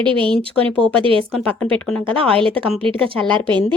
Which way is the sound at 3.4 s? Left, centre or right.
Centre.